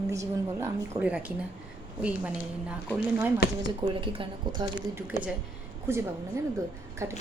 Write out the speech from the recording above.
জীবন বলো, আমি করে রাখি না, ওই মানে না করলে নয়, মাঝে মাঝে করে রাখি, কারণ কোথাও যদি ঢুকে যায় খুঁজে পাবো না, জানো তো। খাটে।